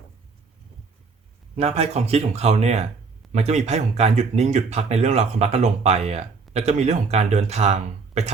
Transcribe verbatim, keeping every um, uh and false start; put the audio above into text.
หน้าไพ่ความคิดของเขาเนี่ย มันก็มีไพ่ของการหยุดนิ่งหยุดพักในเรื่องราวความรักกันลงไปอ่ะ แล้วก็มีเรื่องของการเดินทางไปท